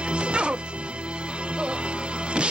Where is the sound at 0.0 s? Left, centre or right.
Right.